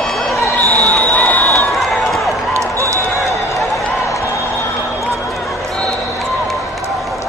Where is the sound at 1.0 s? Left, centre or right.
Left.